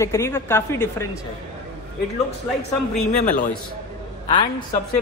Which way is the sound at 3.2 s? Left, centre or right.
Left.